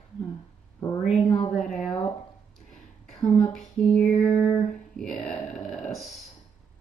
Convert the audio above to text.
Bring all that out. Come up here. Yes.